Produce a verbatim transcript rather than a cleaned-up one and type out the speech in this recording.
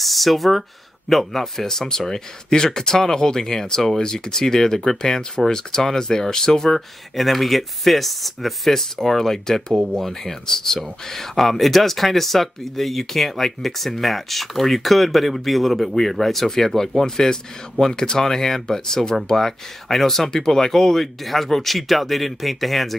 Silver. No, not fists. I'm sorry. These are katana holding hands. So as you can see there, the grip hands for his katanas, they are silver. And then we get fists. The fists are like Deadpool one hands. So um, it does kind of suck that you can't like mix and match. Or you could, but it would be a little bit weird, right? So if you had like one fist, one katana hand, but silver and black. I know some people are like, oh, Hasbro cheaped out. They didn't paint the hands.